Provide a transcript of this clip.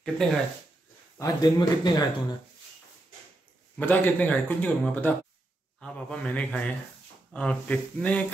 कितने खाए आज दिन में, कितने खाए तूने बता, कितने खाए? कुछ नहीं करूँगा, बता। हाँ पापा मैंने खाए हैं। कितने?